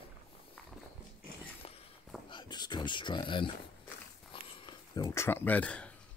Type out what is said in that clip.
Just go straight in. Little trap bed.